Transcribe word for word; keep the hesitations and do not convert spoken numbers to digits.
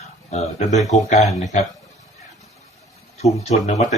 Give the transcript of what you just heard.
เอ่อดำเนินโครงการนะครับ ชุมชนนวัต